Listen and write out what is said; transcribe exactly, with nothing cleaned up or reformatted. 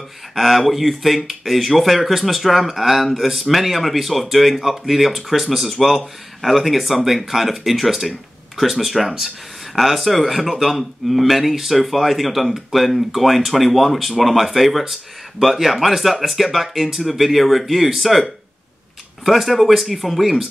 Uh, what you think is your favorite Christmas dram, and as many I'm going to be sort of doing up leading up to Christmas as well, as I think it's something kind of interesting, Christmas drams. Uh, so I've not done many so far. I think I've done Glengoyne twenty-one, which is one of my favorites. But yeah, minus that, let's get back into the video review. So, first ever whiskey from Wemyss.